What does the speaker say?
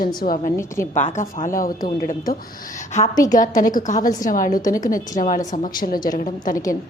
అవన్నిటిని బాగా ఫాలో అవుతూ ఉండడంతో హ్యాపీగా తనకు కావలసిన వాళ్ళు, తనకు నచ్చిన వాళ్ళ సమక్షంలో జరగడం తనకి ఎంతో.